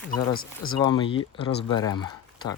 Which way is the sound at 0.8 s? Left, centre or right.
Centre.